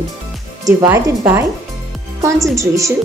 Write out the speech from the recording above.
divided by concentration.